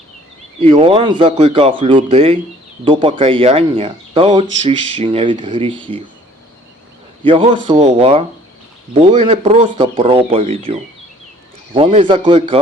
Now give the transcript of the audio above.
Іоанн закликав людей до покаяння та очищення від гріхів. Його слова були не просто проповіддю. Вони закликали.